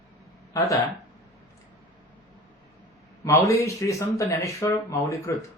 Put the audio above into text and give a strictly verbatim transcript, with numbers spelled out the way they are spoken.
आता माऊली श्री संत ज्ञानेश्वर माऊलीकृत.